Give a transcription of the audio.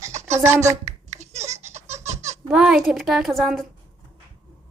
Kazandın. Vay, tebrikler, kazandın.